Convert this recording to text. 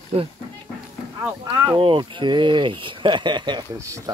Ow, ow. Okay. Stop.